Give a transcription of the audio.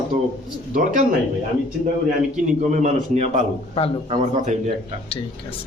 তো দরকার নাই ভাই, আমি চিন্তা করি আমি কিনি কমে মানুষ নিয়ে পালুক। পালুক। আমার কথা হইলো একটা। ঠিক আছে।